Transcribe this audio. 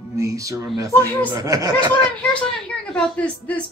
niece or a nephew. Well, here's what I'm hearing about this.